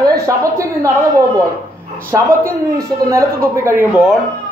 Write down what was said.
ശബത്തിൽ നീ നടന്നു പോകുമ്പോൾ, ശബത്തിൽ നീ നിലത്ത് തുപ്പി കഴിയുമ്പോൾ.